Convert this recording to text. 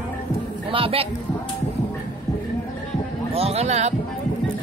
มาแบ็ค มองข้างหน้าครับ